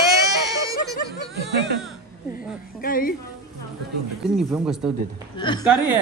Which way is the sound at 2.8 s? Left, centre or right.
Left.